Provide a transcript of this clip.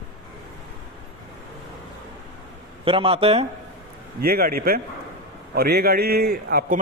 फिर हम आते हैं ये गाड़ी पे, और ये गाड़ी आपको।